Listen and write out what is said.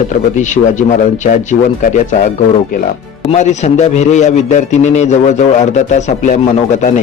छत्रपती शिवाजी महाराजांच्या जीवन कार्याचा गौरव केला. कुमारी संध्या भेरे या विद्यार्थिनीने जवळजवळ अर्धा तास आपल्या मनोगताने.